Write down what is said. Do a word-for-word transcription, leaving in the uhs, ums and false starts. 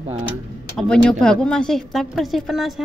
Apa? Apa nyoba, aku masih, tapi masih penasaran.